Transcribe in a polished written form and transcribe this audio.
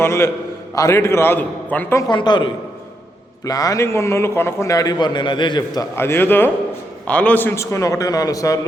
కొనలే, ఆ రేటుకి రాదు. కొంటారు. ప్లానింగ్ ఉన్నోళ్ళు కొనకుండా ఆడిబారు. నేను అదే చెప్తా. అదేదో ఆలోచించుకొని ఒకటి నాలుగు సార్లు.